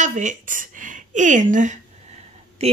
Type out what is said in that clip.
Have it in the